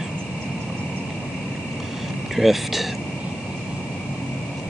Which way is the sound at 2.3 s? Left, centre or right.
Centre.